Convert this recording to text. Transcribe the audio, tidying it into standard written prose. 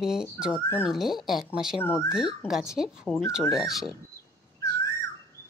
যত্ন নিলে এক মাসের মধ্যেই গাছে ফুল চলে আসে।